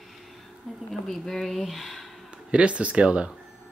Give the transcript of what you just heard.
I think it'll be very... It is to scale though.